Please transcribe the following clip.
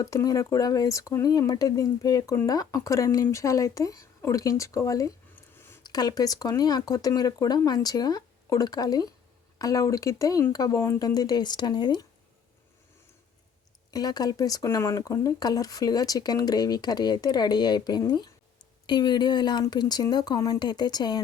కొత్తిమీర కూడా వేసుకొని ఎమ్మటే దింపేయకుండా ఒక 2 నిమిషాలు అయితే ఉడికించుకోవాలి. కలిపేసుకొని ఆ కొత్తిమీర కూడా మంచిగా ఉడకాలి. అలా ఉడికితే ఇంకా బాగుంటుంది టేస్ట్ అనేది. ఇలా కలిపేసుకున్నాం అనుకోండి, కలర్ఫుల్గా chicken gravy curry అయితే రెడీ అయిపోయింది. ఈ వీడియో ఎలా అనిపించిందో కామెంట్ అయితే చేయండి.